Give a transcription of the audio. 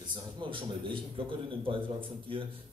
Das hat man schon mal. Welchen Bloggerinnenbeitrag von dir?